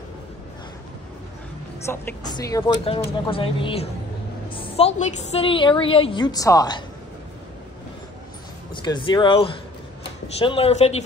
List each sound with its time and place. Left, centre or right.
1.9 s a woman's voice: centre
8.7 s a woman's voice: centre